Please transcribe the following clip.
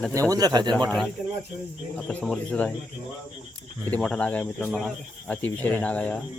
नाही, उंदरं खालते मोठा. आपल्या समोर दिसत आहे. किती मोठा नाग आहे मित्रांनो हा, अतिविषारी नाग आहे हा.